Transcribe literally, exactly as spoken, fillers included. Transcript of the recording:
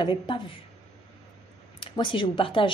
L'avais pas vu. Moi, si je vous partage